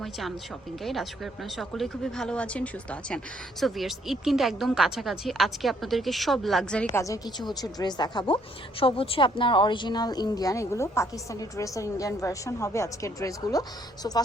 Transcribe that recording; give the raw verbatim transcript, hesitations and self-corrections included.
My channel shopping guide. আশা করি আপনারা সকলেই খুবই ভালো আছেন, সুস্থ আছেন। সো ভিউয়ার্স, ঈদ কিন্তু একদম কাছাকাছি। আজকে আপনাদেরকে সব লাক্সারি কাজের কিছু হচ্ছে ড্রেস দেখাবো। সব হচ্ছে আপনার অরিজিনাল ইন্ডিয়ান, এগুলো পাকিস্তানি ড্রেসের ইন্ডিয়ান ভার্সন হবে আজকের ড্রেসগুলো। সো।